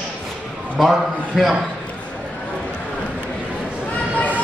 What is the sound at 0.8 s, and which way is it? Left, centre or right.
Speech, centre.